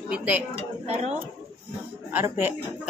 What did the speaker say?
Pitik. Karo Arep.